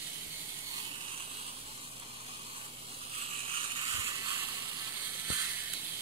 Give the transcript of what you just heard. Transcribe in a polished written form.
(no speech)